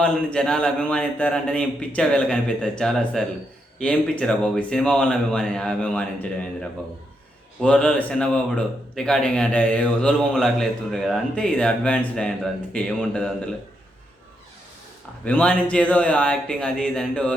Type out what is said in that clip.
వాళ్ళని జనాలు అభిమానిస్తారంటేనే పిచ్చ వీళ్ళకి అనిపిస్తుంది చాలాసార్లు. ఏం పిచ్చిరా బాబు, ఈ సినిమా వాళ్ళని అభిమానించడం ఏందిరా బాబు. ఊర్లో చిన్నబాబుడు రికార్డింగ్ అంటే తోలుబొమ్మలు అట్లా ఎత్తుంటారు కదా, అంతే. ఇది అడ్వాన్స్డ్ అయ్యారు అంతే, ఏముంటుంది అందులో. అభిమానించేదో యాక్టింగ్ అది ఇది అంటే.